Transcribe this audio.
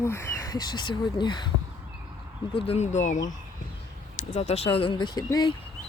І ще сьогодні будемо вдома. Завтра ще один вихідний.